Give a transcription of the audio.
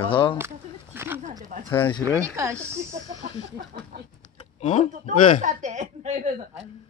그래서 화장실을 그러니까 어? 왜? 쌌대. 그래서.